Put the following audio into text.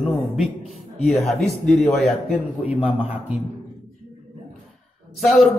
Dzunubik. Ieu hadis diriwayatkeun ku Imam Hakim. Saur.